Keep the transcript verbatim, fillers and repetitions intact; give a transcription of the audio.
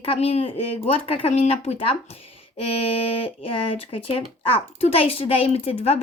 Kamien, y, gładka kamienna płyta. Yy, e, czekajcie. A, tutaj jeszcze dajemy te dwa.